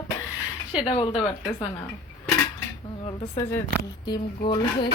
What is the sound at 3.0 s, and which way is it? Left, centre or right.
Speech, left.